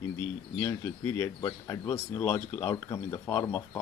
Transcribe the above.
in the neonatal period, but adverse neurological outcome in the form of